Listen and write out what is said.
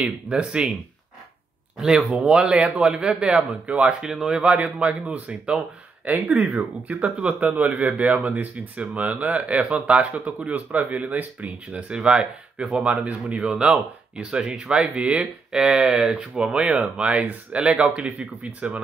E, assim, levou um olé do Oliver Bearman, que eu acho que ele não levaria do Magnussen. Então, é incrível. O que está pilotando o Oliver Bearman nesse fim de semana é fantástico. Eu estou curioso para ver ele na sprint, né? Se ele vai performar no mesmo nível ou não, isso a gente vai ver, tipo, amanhã. Mas é legal que ele fique o fim de semana.